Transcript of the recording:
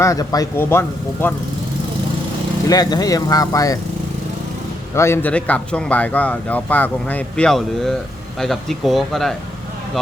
น่าจะไปโกบอนโกบอน ทีแรกจะให้เอ็มพาไป แต่ว่าเอ็มจะได้กลับช่วงบ่ายก็เดี๋ยวป้าคงให้เปรี้ยวหรือไปกับจิโก้ก็ได้